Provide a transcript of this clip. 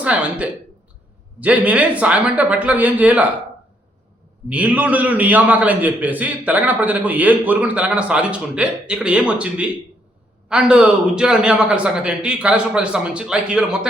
సాయం అంతే. మేమేం సాయం అంటే పర్టికులర్ ఏం చేయాల, నీళ్లు నిధులు నియామకాలు అని చెప్పేసి తెలంగాణ ప్రజలకు ఏం కోరుకుంటే తెలంగాణ సాధించుకుంటే ఇక్కడ ఏం వచ్చింది, అండ్ ఉద్యోగాల నియామకాల సంగతి ఏంటి, కాళేశ్వరం ప్రాజెక్ట్ సంబంధించి లైక్ ఇవాళ మొత్తం.